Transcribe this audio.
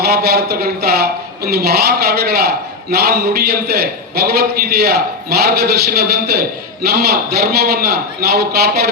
ಮಹಾಭಾರತಗಳಂತಹ ಒಂದು ಮಹಾಕಾವ್ಯಗಳ ನಾನು ನುಡಿಯಂತೆ, ಭಗವದ್ಗೀತೆಯ ಮಾರ್ಗದರ್ಶನದಂತೆ ನಮ್ಮ ಧರ್ಮವನ್ನ ನಾವು ಕಾಪಾಡಿ.